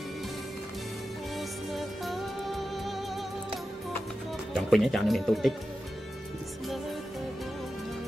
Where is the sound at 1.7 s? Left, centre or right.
Centre.